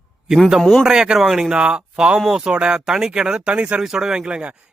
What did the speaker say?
இந்த 3.5 ஏக்கர் வாங்குனீங்கன்னா ஃபார்ம் ஹவுஸோட தனி கிணறு தனி சர்வீஸோட வாங்கிக்கலாங்க.